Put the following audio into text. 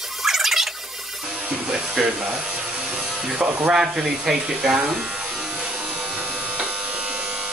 Let's go live. You've got to gradually take it down.